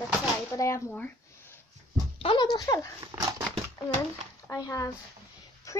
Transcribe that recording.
Sorry, but I have more. Oh no, that fell. And then I have.